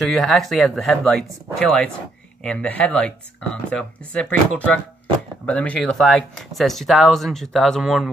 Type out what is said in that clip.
So you actually have the headlights, taillights, and the headlights. So this is a pretty cool truck. But let me show you the flag. It says 2000, 2001.